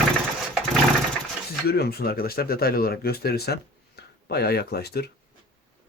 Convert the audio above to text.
Siz görüyor musunuz arkadaşlar? Detaylı olarak gösterirsen bayağı yaklaştır.